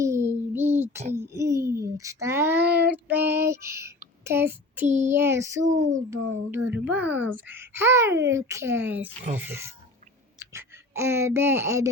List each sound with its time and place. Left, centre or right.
0.0 s child singing: centre
1.3 s a child's voice: centre
2.9 s music: centre
4.2 s speech: centre
7.0 s speech: right
7.4 s speech: centre